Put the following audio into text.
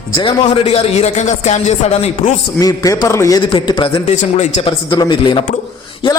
జగన్మోహన్ రెడ్డి గారు ఈ రకంగా స్కామ్ చేశాడని ప్రూఫ్స్ మీ పేపర్లు ఏది పెట్టి ప్రజెంటేషన్ కూడా ఇచ్చే పరిస్థితుల్లో మీరు లేనప్పుడు ఎలా?